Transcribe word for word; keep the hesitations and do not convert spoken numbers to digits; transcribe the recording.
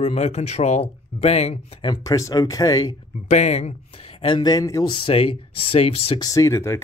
Remote control, bang, and press okay, bang, and then it'll say save succeeded. Okay.